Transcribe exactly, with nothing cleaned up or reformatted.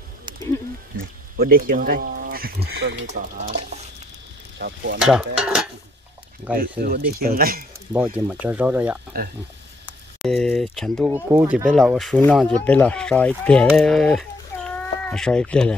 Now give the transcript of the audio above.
Ở đây xương cái. Sao? Cái sự bao chỉ mà cho rõ rồi ạ. Chẳng tu cũ chỉ biết là số nó chỉ biết là soi tiền, soi tiền.